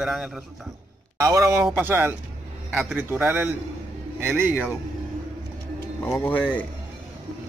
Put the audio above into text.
Verán el resultado. Ahora vamos a pasar a triturar el hígado. Vamos a coger.